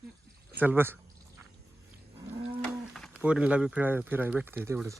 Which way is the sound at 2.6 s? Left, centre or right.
Centre.